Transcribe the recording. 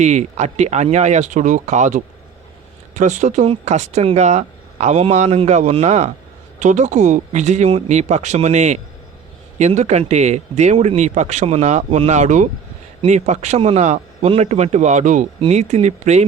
అట్టి అన్యాయస్తుడు కాదు. ప్రస్తుతం కష్టంగా అవమానంగా ఉన్నా తుదకు విజయం నీ పక్షమునే. ఎందుకంటే దేవుడు నీ పక్షమున ఉన్నాడు. నీ పక్షమున ఉన్నటువంటి వాడు నీతిని ప్రేమి.